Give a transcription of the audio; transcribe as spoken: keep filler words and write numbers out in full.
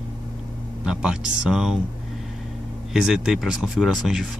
Na partição, resetei para as configurações de